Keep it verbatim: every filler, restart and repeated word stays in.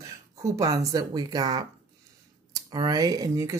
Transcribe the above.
coupons that we got. All right, and you can